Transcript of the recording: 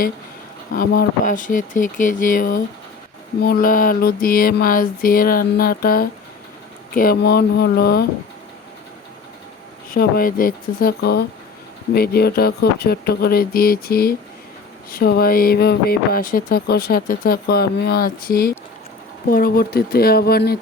আমার পাশে থেকে যেও। মূলা আলু দিয়ে মাছ দিয়ে রান্নাটা কেমন হলো সবাই দেখতে থাকো। ভিডিওটা খুব ছোট্ট করে দিয়েছি। সবাই এইভাবেই পাশে থাকো, সাথে থাকো, আমিও আছি। পরবর্তীতে আবার।